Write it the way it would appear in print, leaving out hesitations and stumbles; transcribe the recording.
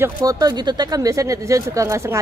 Foto gitu teh kan biasanya netizen suka nggak sengaja.